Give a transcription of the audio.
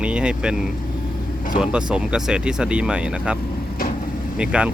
นี้ให้เป็น สวนผสมเกษตรทฤษฎีใหม่นะครับ มีการ